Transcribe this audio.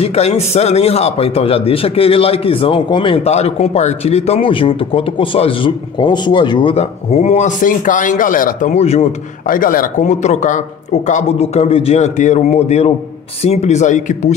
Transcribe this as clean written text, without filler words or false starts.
Dica insana, hein, rapa? Então já deixa aquele likezão, comentário, compartilha e tamo junto. Conto com sua ajuda, rumo a 100K, hein, galera? Tamo junto. Aí, galera, como trocar o cabo do câmbio dianteiro, modelo simples aí que puxa.